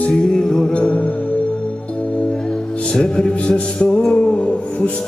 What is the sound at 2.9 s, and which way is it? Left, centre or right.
Music, left.